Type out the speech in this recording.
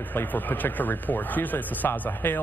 For particular reports. Usually it's the size of hail.